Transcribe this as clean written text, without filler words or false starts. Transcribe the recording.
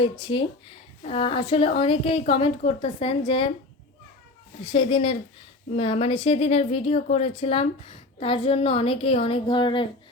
দিচ্ছি। আসলে অনেকেই কমেন্ট করতেছেন যে সেদিনের ভিডিও করেছিলাম, তার জন্য অনেকেই অনেক ধরনের।